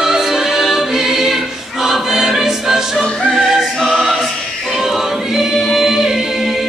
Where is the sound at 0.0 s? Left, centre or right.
Centre.